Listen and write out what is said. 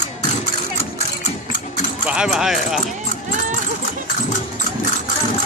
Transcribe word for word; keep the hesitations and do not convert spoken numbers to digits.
Bajá, bajá, bajá.